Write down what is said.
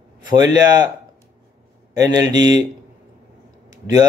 Foila NLD